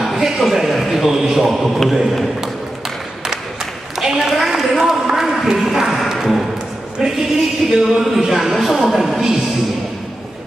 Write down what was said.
Che cos'è l'articolo 18? Cos'è? È una grande norma anti-ricatto, perché i diritti che i lavoratori hanno sono tantissimi.